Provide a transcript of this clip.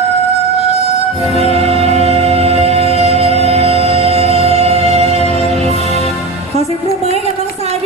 ขอเสียงปรบมือให้กับน้องทราย.